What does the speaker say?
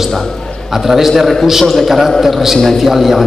A través de recursos de carácter residencial y